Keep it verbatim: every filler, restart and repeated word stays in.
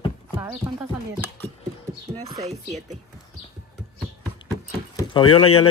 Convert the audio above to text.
¿Sabe cuántas salieron? Unas seis, siete. Fabiola ya le